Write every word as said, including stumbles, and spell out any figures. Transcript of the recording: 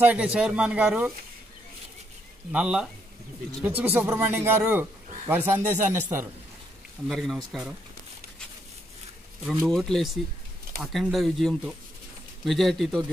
Society chairman గారు నల్ల పిచ్చుకు సుబ్రహ్మణ్యం గారు వారి సందేశాన్ని ఇస్తారు. అందరికీ నమస్కారం. రెండు ఓట్లేసి అఖండ విజయంతో మెజార్టీతో.